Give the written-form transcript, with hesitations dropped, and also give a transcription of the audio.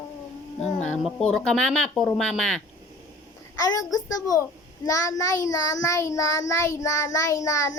Oh, mama, puro ka mama, puro mama. Ano gusto mo? Nanay, nanay, nanay, nanay, nanay.